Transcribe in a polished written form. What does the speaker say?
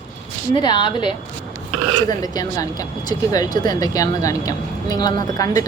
ഇന്ന് രാവിലെ കഴിച്ചത് എന്തൊക്കെയാണെന്ന് കാണിക്കാം, ഉച്ചയ്ക്ക് കഴിച്ചത് എന്തൊക്കെയാണെന്ന് കാണിക്കാം. നിങ്ങളന്നത് കണ്ടിട്ട്.